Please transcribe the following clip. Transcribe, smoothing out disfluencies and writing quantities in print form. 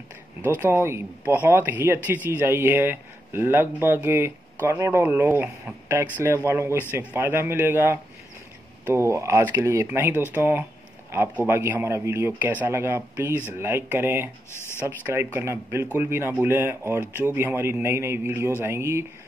दोस्तों बहुत ही अच्छी चीज़ आई है, लगभग करोड़ों लोग टैक्स स्लैब वालों को इससे फ़ायदा मिलेगा। तो आज के लिए इतना ही दोस्तों। आपको बाकी हमारा वीडियो कैसा लगा प्लीज़ लाइक करें, सब्सक्राइब करना बिल्कुल भी ना भूलें और जो भी हमारी नई नई वीडियोस आएंगी।